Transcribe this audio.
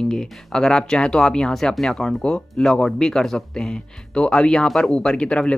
अगर आप चाहें तो आप यहाँ से अपने अकाउंट को लॉग आउट भी कर सकते हैं। तो अब यहाँ पर ऊपर की तरफ।